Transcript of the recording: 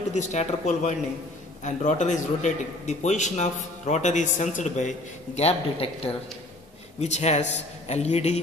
To the stator pole winding and rotor is rotating. The position of rotor is sensed by gap detector, which has LED.